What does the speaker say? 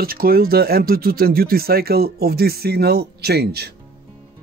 Coil, the amplitude and duty cycle of this signal change.